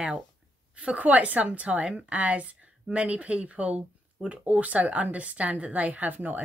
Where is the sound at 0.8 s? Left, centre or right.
Right.